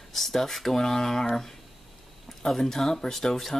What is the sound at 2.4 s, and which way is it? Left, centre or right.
Speech, centre.